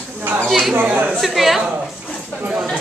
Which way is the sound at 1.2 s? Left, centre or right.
Centre.